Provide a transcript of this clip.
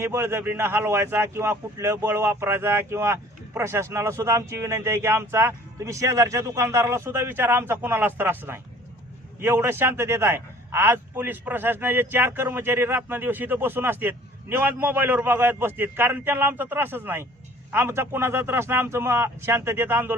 बळजबरीनं हलवायचा किंवा कुठलं बळ वापरायचा किंवा प्रशासनाला सुद्धा आमची विनंती आहे की आमचा तुम्ही शेजारच्या दुकानदाराला सुद्धा विचारा, आमचा कुणालाच त्रास नाही, एवढं शांततेत आहे. आज पोलीस प्रशासनाचे 4 कर्मचारी रात्रंदिवस इथं बसून असतात, निवांत मोबाईलवर बघत बसतात, कारण त्यांना आमचा त्रासच नाही, आमचा कुणाचा त्रास नाही, आमचं मग शांततेत आंदोलन.